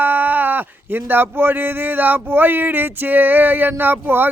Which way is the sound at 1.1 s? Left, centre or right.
Right.